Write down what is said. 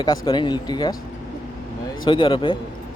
কাজ করেন ইলেকট্রিক কাজ সৌদি আরবে।